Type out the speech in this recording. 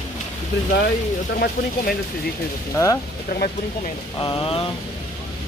Se precisar, eu trago mais por encomenda esses itens assim. Hã? Eu trago mais por encomenda. Ah.